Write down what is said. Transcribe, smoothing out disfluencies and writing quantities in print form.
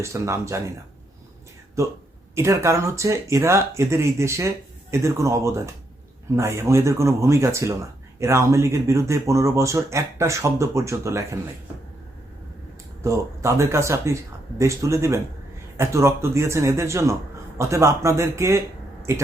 দেশটার নাম জানি না। তো এটার কারণ হচ্ছে এদের এই দেশে এদের কোনো অবদান নাই এবং এদের কোনো ভূমিকা ছিল না। এরা আওয়ামী লীগের বিরুদ্ধে 15 বছর একটা শব্দ পর্যন্ত লেখেন নাই। তো তাদের কাছে আপনি দেশ তুলে দিবেন? এত রক্ত দিয়েছেন এদের জন্য। অতএব আপনাদেরকে এটা।